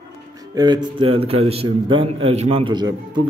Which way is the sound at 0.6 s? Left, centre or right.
Centre.